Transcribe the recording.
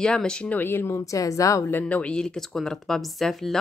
ماشي النوعية الممتازة ولا النوعية اللي كتكون رطبه بزاف، لا.